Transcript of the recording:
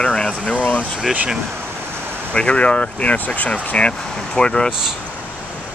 Around the New Orleans tradition. But here we are at the intersection of Camp and Poydras.